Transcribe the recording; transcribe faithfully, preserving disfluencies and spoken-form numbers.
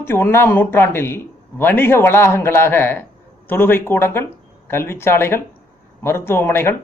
இருபத்தி ஒன்றாம் நூற்றாண்டில் வணிக வளாகங்களாக தொழுகை கூடங்கள், கல்விச்சாலைகள், மருத்துவமனைகள்.